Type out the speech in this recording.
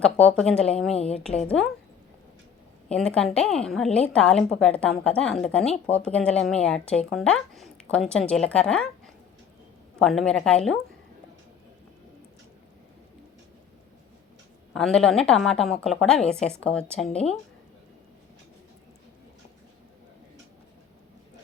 ఇంకా పోపు గింజలు ఏమీ వేయట్లేదు, ఎందుకంటే మళ్ళీ తాలింపు పెడతాము కదా, అందుకని పోపు గింజలు ఏమీ యాడ్ చేయకుండా కొంచెం జీలకర్ర, పండు మిరకాయలు, అందులోనే టమాటా ముక్కలు కూడా వేసేసుకోవచ్చండి.